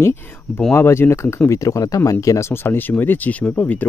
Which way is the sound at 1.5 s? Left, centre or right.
Left.